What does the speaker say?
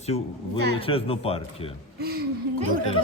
Цю величезну партію. Круте.